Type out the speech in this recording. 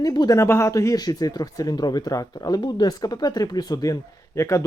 Не буде набагато гірший цей трьохциліндровий трактор, але буде з КПП 3+1, яка